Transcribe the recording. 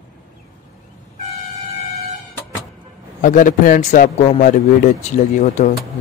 अगर फ्रेंड्स आपको हमारी वीडियो अच्छी लगी हो तो।